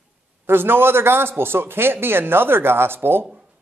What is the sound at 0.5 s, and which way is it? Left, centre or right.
A man's voice, right.